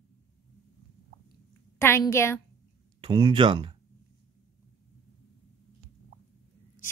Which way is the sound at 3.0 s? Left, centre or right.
Centre.